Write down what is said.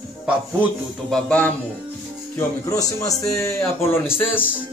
Παππού του, τον μπαμπά μου και ο μικρός είμαστε Απολλωνιστές.